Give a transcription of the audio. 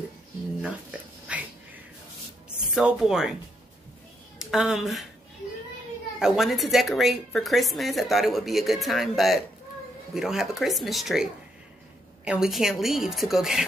Nothing. Like, so boring. I wanted to decorate for Christmas. I thought it would be a good time, but we don't have a Christmas tree. And we can't leave to go get a